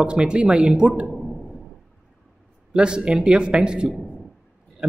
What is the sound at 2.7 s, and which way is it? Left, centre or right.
Speech, centre.